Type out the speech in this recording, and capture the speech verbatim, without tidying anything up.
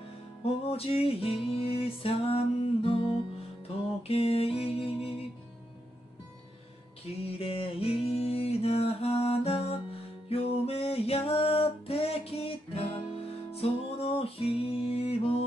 おじいさんの時計、きれいな花嫁やってきたその日も。